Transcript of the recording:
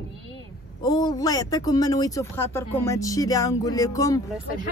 والله يعطيكم ما نويتو في خاطركم. هادشي اللي غنقول لكم.